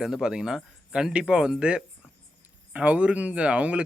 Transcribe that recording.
வந்து பார்த்தீங்கன்னா கண்டிப்பாக வந்து அவங்களுக்கு.